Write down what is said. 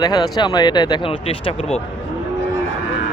দেখা যাচ্ছে, আমরা এটাই দেখানোর চেষ্টা করব।